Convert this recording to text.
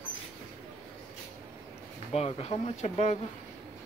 Burger. How much a burger?